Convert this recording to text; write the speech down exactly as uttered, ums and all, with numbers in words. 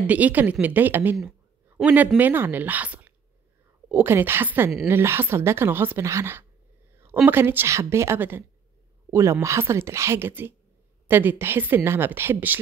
قد إيه كانت متضايقة منه وندمانة عن اللي حصل، وكانت حاسة إن اللي حصل ده كان غصب عنها وما كانتش حباه أبدا. ولما حصلت الحاجة دي ابتدت تحس إنها ما بتحبش.